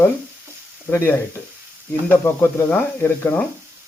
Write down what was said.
Ready ஆகிட்டு இந்த பக்குவத்தில் தான் இருக்கணும்.